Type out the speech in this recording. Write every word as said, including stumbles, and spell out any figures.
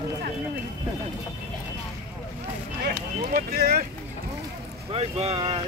Bye bye.